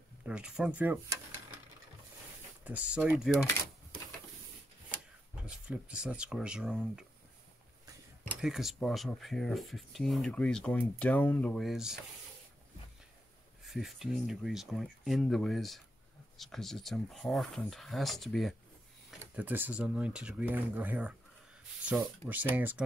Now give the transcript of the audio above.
There's the front view, the side view. Just flip the set squares around. Pick a spot up here, 15 degrees going down the ways, 15 degrees going in the ways. It's because it's important, has to be, that this is a 90-degree angle here. So we're saying it's going